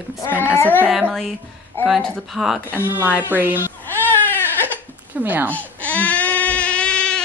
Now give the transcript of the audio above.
Spent as a family, going to the park and the library. Come here.